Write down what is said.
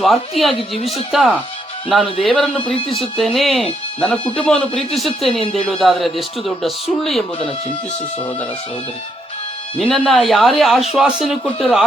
ಸ್ವಾರ್ಥಿಯಾಗಿ ಜೀವಿಸುತ್ತಾ ನಾನು ದೇವರನ್ನು ಪ್ರೀತಿಸುತ್ತೇನೆ, ನನ್ನ ಕುಟುಂಬವನ್ನು ಪ್ರೀತಿಸುತ್ತೇನೆ ಎಂದು ಹೇಳುವುದಾದರೆ ಅದೆಷ್ಟು ದೊಡ್ಡ ಸುಳ್ಳು ಎಂಬುದನ್ನು ಚಿಂತಿಸು ಸಹೋದರ ಸಹೋದರಿ. ನಿನ್ನನ್ನ ಯಾರೇ ಆಶ್ವಾಸನೆ ಕೊಟ್ಟರು.